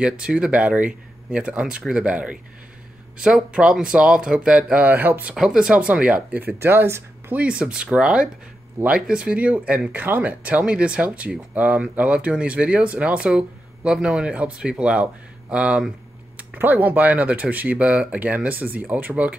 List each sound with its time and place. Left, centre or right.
0.0 s speech: centre; by 5.2 s right
5.3 s speech: centre
6.6 s speech: right
7.3 s speech: centre